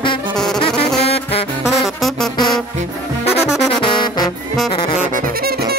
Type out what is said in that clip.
(no speech)